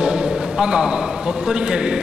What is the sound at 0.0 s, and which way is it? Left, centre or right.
A man's voice, right.